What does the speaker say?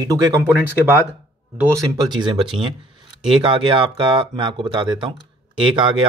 E2 के components के बाद दो सिंपल चीज़ें बची हैं। एक आ गया आपका, मैं आपको बता देता हूँ, एक आ गया।